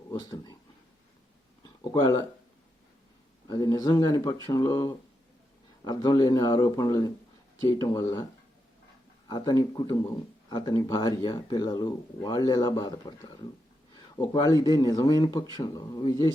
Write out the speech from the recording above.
వస్తున్నాయి. ఒకవేళ అది నిజంగాని పక్షంలో అర్థం లేని ఆరోపణలు చేయటం వల్ల అతని కుటుంబం, అతని భార్య, పిల్లలు వాళ్ళు ఎలా బాధపడతారు? ఒకవేళ ఇదే నిజమైన పక్షంలో విజయ్